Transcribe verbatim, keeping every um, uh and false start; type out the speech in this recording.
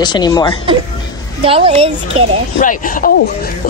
Anymore. That is kiddish. Right. Oh,